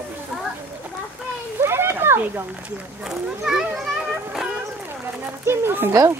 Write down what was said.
Got big old Go.